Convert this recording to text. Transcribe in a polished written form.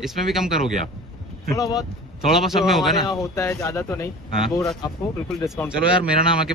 इसमें भी कम करोगे आप? थोड़ा बहुत, थोड़ा बहुत सब में होगा ना, होता है, ज्यादा तो नहीं। हाँ। वो आपको बिल्कुल डिस्काउंट। चलो यार, मेरा नाम आके।